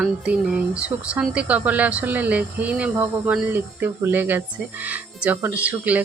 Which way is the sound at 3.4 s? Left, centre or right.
Right.